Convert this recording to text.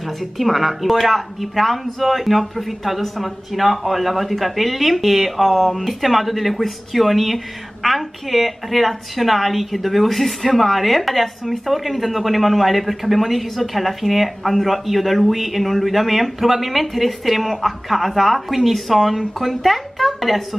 La settimana. Ora di pranzo, ne ho approfittato stamattina, ho lavato i capelli e ho sistemato delle questioni anche relazionali che dovevo sistemare. Adesso mi stavo organizzando con Emanuele perché abbiamo deciso che alla fine andrò io da lui e non lui da me. Probabilmente resteremo a casa, quindi sono contenta. Adesso